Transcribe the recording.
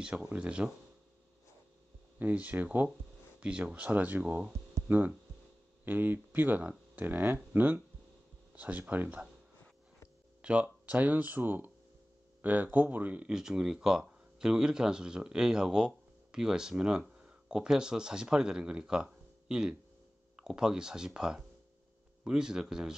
B제곱 이렇게 되죠. A제곱 B제곱 사라지고 는 AB가 되네. 는 48입니다. 자, 자연수의 곱으로 이루어진 거니까 결국 이렇게 하는 소리죠. A하고 B가 있으면은 곱해서 48이 되는 거니까 1 곱하기 48 뭐 이런 식으로 될 거잖아요.